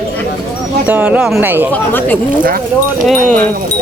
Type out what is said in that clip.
ต่อรองได้ เออ